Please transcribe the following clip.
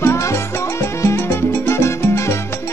Paso.